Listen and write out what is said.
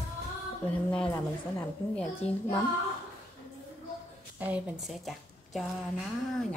Rồi hôm nay là mình sẽ làm trứng gà chiên nước mắm. Đây mình sẽ chặt cho nó nhỏ.